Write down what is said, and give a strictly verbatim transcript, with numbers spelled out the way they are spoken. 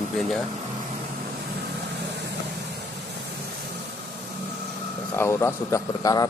Nya Aura sudah berkarat.